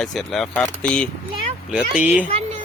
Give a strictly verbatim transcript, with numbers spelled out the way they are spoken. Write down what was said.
เสร็จแล้วครับ ตี แล้ว เหลือตี วันหนึ่ง